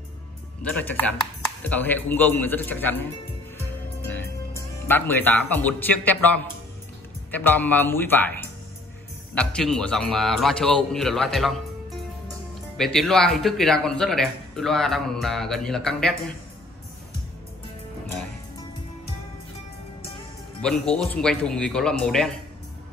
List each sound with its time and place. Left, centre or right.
0.6 s speech: centre
3.5 s music: centre
7.2 s speech: centre
12.7 s speech: centre
20.6 s speech: centre